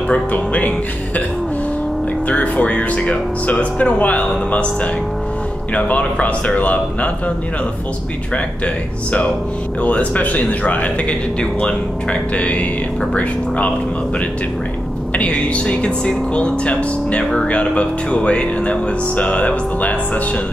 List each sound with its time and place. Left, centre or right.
0.1 s speech: left
2.2 s speech: left
5.8 s speech: left
9.8 s speech: left
15.1 s speech: left